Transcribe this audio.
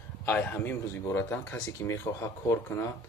Ай ҳамин рӯз иборатанд. Касе ки мехоҳад кор кунад.